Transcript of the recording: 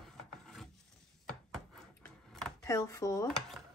Pile 4.